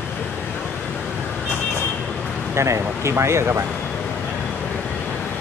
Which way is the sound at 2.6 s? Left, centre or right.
Right.